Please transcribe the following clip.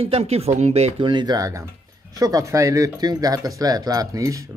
Szerintem ki fogunk békülni, drágám. Sokat fejlődtünk, de hát ezt lehet látni is.